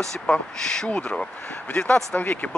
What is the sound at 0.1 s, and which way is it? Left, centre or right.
Speech, centre.